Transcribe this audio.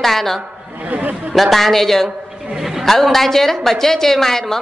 តាណោះ នៅតាគ្នាយើងឪមិនដែលជេរទេ បើជេរជេរម៉ែហ្មង។